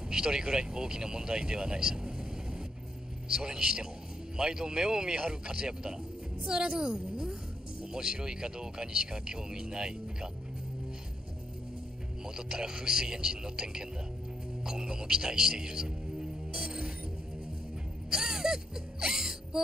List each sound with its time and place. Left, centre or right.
0.1 s a woman's voice: right
12.4 s speech: right
14.6 s music: right
18.1 s music: right